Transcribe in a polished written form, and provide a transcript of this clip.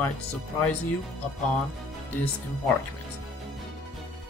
Might surprise you upon disembarkment.